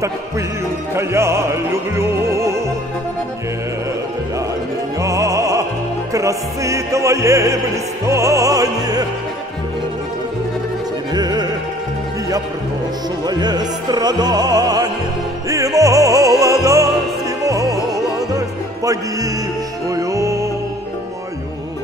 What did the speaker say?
Так пылко я люблю. Не для меня красы твоей блистание, люблю тебе я прошлое страдание и молодость погибшую мою.